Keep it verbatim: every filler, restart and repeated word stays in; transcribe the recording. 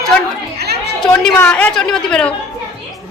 চন্ডিমা, এ চন্ডিমা, তুই বেরো।